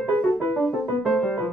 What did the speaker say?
(no speech)